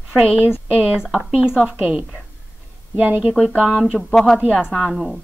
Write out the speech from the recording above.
Phrase is a piece of cake, यानी कि कोई काम जो बहुत ही आसान हो।